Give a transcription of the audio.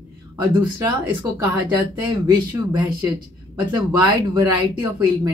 और दूसरा इसको कहा जाता है विश्व भैषज, मतलब wide variety of element.